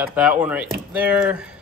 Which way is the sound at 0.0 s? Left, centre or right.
Centre.